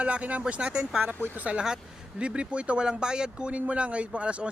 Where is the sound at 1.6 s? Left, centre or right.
Centre.